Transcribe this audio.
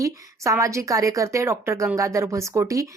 सामाजिक कार्यकर्ते डॉक्टर गंगाधर भस्कोटी.